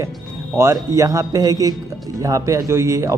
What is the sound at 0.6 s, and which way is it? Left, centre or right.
A man's voice, right.